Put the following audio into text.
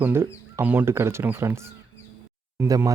வந்து அமௌண்ட்டு கிடச்சிரும் ஃப்ரெண்ட்ஸ். இந்த மாதிரி.